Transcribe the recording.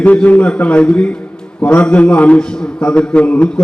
এদের জন্য একটা লাইব্রেরি করার জন্য আমি তাদেরকে অনুরোধ।